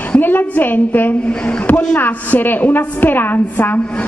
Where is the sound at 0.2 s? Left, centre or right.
Left.